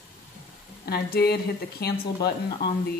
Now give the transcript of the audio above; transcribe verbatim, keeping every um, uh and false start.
And I did hit the cancel button on the